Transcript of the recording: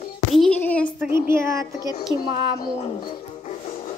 Привет, ребят, редкий мамонт.